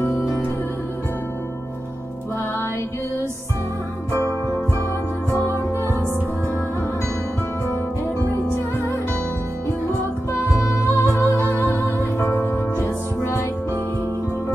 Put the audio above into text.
Why do some fall from the sky every time you walk by? Just like me.